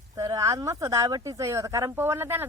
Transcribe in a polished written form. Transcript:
तर आज मस्त डाळबट्टीचं हे होतं, कारण पवनला त्यांना.